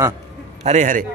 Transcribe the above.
Hare Hare.